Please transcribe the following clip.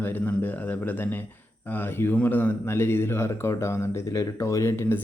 വരുന്നുണ്ട്. അതേപോലെ തന്നെ ഹ്യൂമർ നല്ല രീതിയിൽ വർക്കൗട്ട് ആവുന്നുണ്ട്. ഇതിലൊരു ടോയ്ലറ്റിന്റെ.